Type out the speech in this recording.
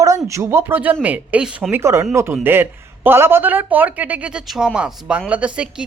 যুব প্রজন্মের এই সমীকরণ নতুনদের। পালাবদলের পর কেটে গেছে 6 মাস। বাংলাদেশে কি